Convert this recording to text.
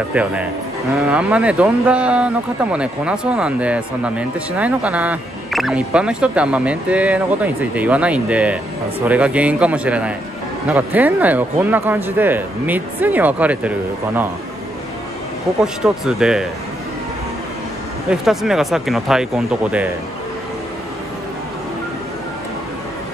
ったよね。あんまねドンダの方もね来なそうなんで、そんなメンテしないのかな。一般の人ってあんまメンテのことについて言わないんで、それが原因かもしれない。なんか店内はこんな感じで3つに分かれてるかな。ここ1つで、2つ目がさっきの太鼓のとこで。